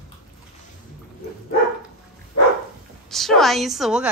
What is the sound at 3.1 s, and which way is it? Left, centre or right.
A woman's voice, centre.